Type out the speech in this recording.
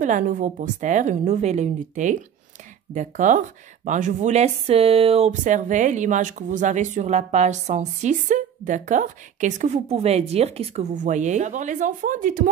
Un nouveau poster, une nouvelle unité. D'accord? Bon, je vous laisse observer l'image que vous avez sur la page 106. D'accord? Qu'est-ce que vous pouvez dire? Qu'est-ce que vous voyez? D'abord, les enfants, dites-moi.